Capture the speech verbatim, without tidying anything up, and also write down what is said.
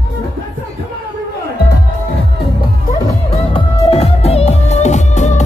That's it, come on everyone!